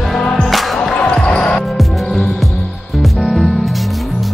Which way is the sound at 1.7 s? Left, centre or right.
Centre.